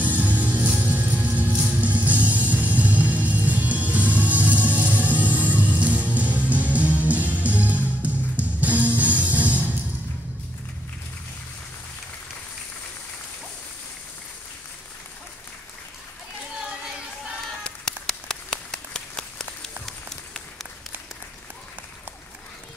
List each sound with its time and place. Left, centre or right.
0.0 s music: right
17.6 s a sound: centre
19.9 s run: centre